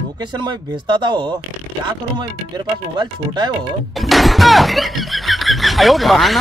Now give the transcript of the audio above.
Location मैं भेजता था वो, क्या करूं मैं, मेरे पास मोबाइल छोटा है वो।